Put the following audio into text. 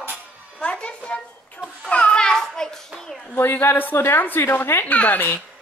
Why does it go fast right here? Well, you got to slow down so you don't hit anybody.